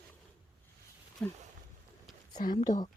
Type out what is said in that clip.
สามดอก